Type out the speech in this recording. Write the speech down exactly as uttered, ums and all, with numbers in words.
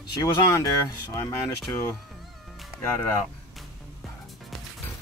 She was on there, so I managed to got it out.